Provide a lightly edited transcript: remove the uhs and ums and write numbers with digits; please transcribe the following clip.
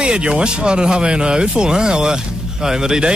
Jongens. Oh, dat hebben we een uitvoeren, hè? We het idee.